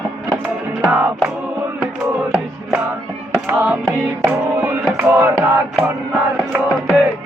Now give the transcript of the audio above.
কন্যা ভুল করিস না, আমি ভুল করা কন্যার লোভে।